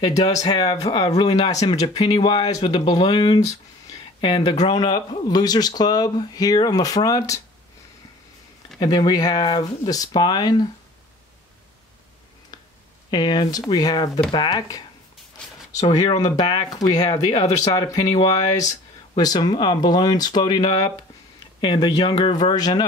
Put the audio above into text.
It does have a really nice image of Pennywise with the balloons and the grown-up Losers Club here on the front. And then we have the spine and we have the back. So here on the back we have the other side of Pennywise with some balloons floating up and the younger version.